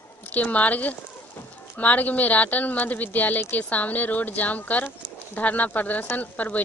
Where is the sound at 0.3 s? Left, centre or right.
Left.